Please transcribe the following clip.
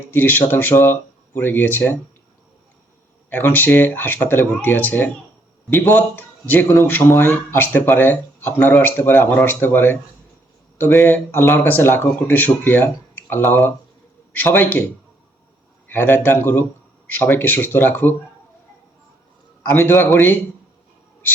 30% পুড়ে গিয়েছে। এখন সে হাসপাতালে ভর্তি আছে। বিপদ যে কোনো সময় আসতে পারে, আপনারও আসতে পারে, আমারও আসতে পারে। তবে আল্লাহর কাছে লাখো কোটি শুক্রিয়া। আল্লাহ সবাইকে হেদায়েত দান করুক, সবাইকে সুস্থ রাখুক। আমি দোয়া করি।